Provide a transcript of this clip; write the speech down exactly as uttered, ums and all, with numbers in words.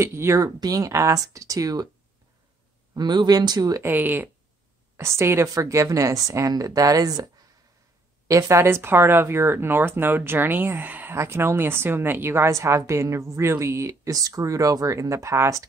You're being asked to move into a, a state of forgiveness, and that is, if that is part of your North Node journey, I can only assume that you guys have been really screwed over in the past.